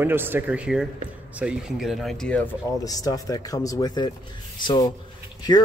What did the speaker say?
Window sticker here so you can get an idea of all the stuff that comes with it. So here